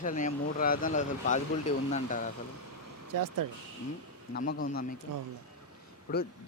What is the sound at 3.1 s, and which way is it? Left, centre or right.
Speech, right.